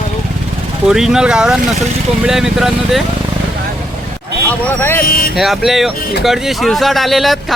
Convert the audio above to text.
Original गावरान नसलची कोंबडी आहे मित्रांनो ते. हे आपले इकडचे शिरसाट आलेले आहेत.